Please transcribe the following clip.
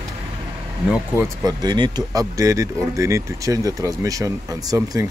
No quotes, but they need to update it or they need to change the transmission and something.